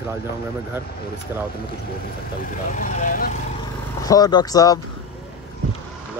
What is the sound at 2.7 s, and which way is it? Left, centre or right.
Speech, left.